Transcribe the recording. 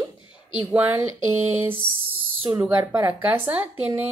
Igual es su lugar para casa. Tiene